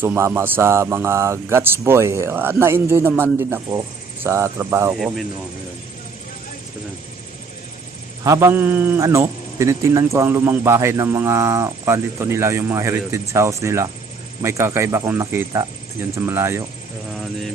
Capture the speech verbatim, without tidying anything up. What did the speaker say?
Sumama sa mga Guts Boy. Ah, na-enjoy naman din ako sa trabaho ko. Amen, oh, yun. Habang ano, tinitingnan ko ang lumang bahay ng mga kwan dito nila, yung mga heritage house nila. May kakaiba akong nakita yun sa malayo. Ah, ni.